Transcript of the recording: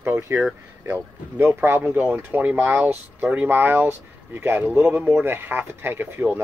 Boat here. No problem going 20 miles, 30 miles. You got a little bit more than a half a tank of fuel.